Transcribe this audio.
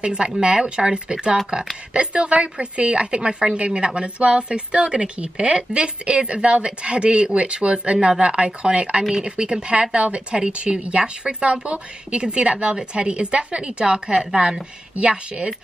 Things like Mare, which are a little bit darker, but still very pretty. I think my friend gave me that one as well, so still gonna keep it. This is Velvet Teddy, which was another iconic. I mean, if we compare Velvet Teddy to Yash, for example, you can see that Velvet Teddy is definitely darker than Yash is.